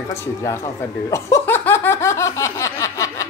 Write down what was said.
เขาฉีดยาเข้าสะดือ